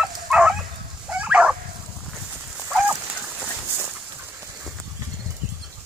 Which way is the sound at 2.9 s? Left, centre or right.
Centre.